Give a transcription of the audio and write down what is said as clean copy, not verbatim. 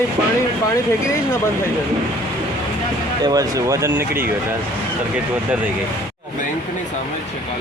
પાણી ફેંકી દઈશ ને, બંધ થઈ જશે. એ વજન નીકળી ગયો એટલે સર્કિટ વધારે થઈ ગઈ. બેંકની સામે જ છે.